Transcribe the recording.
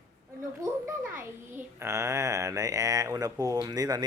อุณหภูมิเท่าไหร่ ในแอร์อุณหภูมินี่ตอนนี้